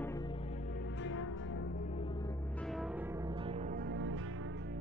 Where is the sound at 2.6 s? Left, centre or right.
Centre.